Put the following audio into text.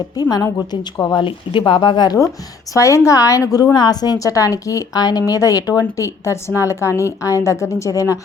చెప్పి మనం గుర్తుంచుకోవాలి. ఇది బాబాగారు స్వయంగా ఆయన గురువును ఆశ్రయించటానికి ఆయన మీద ఎటువంటి దర్శనాలు కానీ ఆయన దగ్గర నుంచి ఏదైనా.